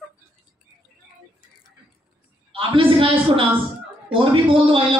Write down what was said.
आपने सिखाया इसको डांस? और भी बोल दो I love.